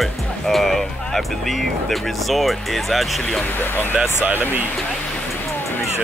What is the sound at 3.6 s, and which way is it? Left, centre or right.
Speech, left.